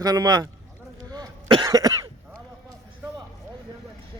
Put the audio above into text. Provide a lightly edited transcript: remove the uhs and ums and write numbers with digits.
Hanıma.